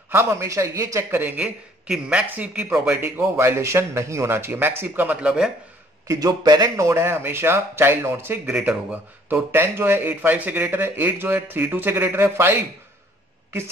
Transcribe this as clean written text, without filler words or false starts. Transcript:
हम हमेशा ये चेक करेंगे कि मैक्स हीप की प्रॉपर्टी को वायलेशन नहीं होना चाहिए। मैक्स हीप का मतलब है कि जो पेरेंट नोड है हमेशा चाइल्ड नोड से ग्रेटर होगा। तो 10 जो है 8 5 से ग्रेटर है, 8 जो है 3 2 से ग्रेटर है, 5 किससे?